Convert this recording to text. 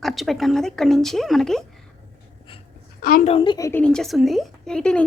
ఖర్చు పెట్టాను కదా, ఇక్కడ నుంచి మనకి arm round 18 inches ఉంది. 18.